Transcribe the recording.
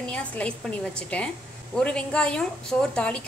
தனியாக ஸ்லைஸ் பண்ணி வச்சுட்டேன். ஒரு வெங்காயம் சோறு தாளிக்க.